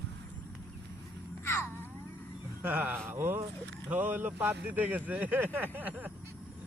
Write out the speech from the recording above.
ও হলো পাত দিতে গেছে।